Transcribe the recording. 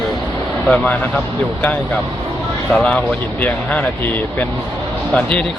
เปิดมานะครับ อยู่ใกล้กับ ศาลาหัวหินเพียง 5 นาที เป็นสถานที่ที่